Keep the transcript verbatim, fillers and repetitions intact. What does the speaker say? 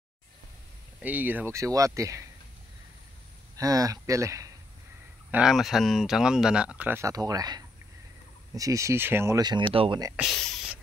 ꯑꯩꯒꯤ ꯊꯕꯛꯁꯦ ꯋꯥꯠꯇꯦ ꯍꯥ ꯄꯦꯜꯂꯦ ꯉꯔꯥꯡꯅ ꯁꯟ ꯆꯪꯉꯝꯗꯅ ꯈꯔ ꯆꯥꯊꯣꯛꯈ꯭ꯔꯦ ꯉꯁꯤ ꯁꯤ ꯁꯦꯡꯕ ꯂꯣꯏꯁꯤꯟꯒꯦ ꯇꯧꯕꯅꯦ ꯑꯁ।